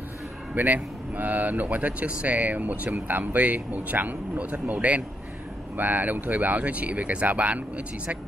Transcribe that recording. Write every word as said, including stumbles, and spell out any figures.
Bên em uh, nội ngoại thất chiếc xe một chấm tám V màu trắng, nội thất màu đen, và đồng thời báo cho anh chị về cái giá bán cũng như chính sách.